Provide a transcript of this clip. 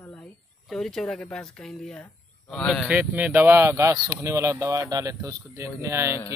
चौरी चौरा के पास कहीं लिया है। हम लोग खेत में दवा घास सूखने वाला दवा डाले थे, उसको देखने आए हैं कि।